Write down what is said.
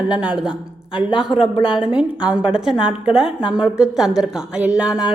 நல்ல நாள் தான். அல்லாஹ் ரப்புல் ஆலமீன் அவன் படைத்த நாட்களை நம்மளுக்கு தந்திருக்கான். எல்லா நாளும்.